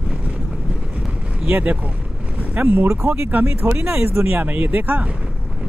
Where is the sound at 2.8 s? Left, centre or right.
Right.